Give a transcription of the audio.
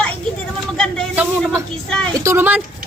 Ay, hindi naman maganda yan. Hindi Tamo naman. Kisay. Ito naman.